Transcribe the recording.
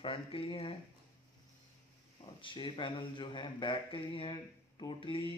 Front के लिए हैं और 6 पैनल जो हैं बैक के लिए हैं। टोटली।